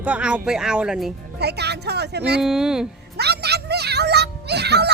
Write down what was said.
ก็เอาไปเอาละนี่ ใช้การชอบใช่ไหม อืม นั่นนั่นไม่เอาหรอกไม่เอาหรอก